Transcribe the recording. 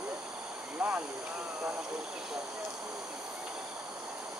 Lalu, tanah.